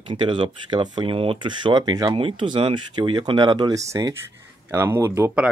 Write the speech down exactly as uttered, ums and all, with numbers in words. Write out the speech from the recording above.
Aqui em Teresópolis, que ela foi em um outro shopping já há muitos anos, que eu ia quando era adolescente. Ela mudou pra